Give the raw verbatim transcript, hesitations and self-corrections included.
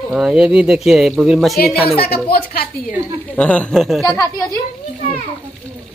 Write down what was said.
हाँ ये भी देखिए, वो भी मछली खाने का पोच खाती है। क्या खाती है जी?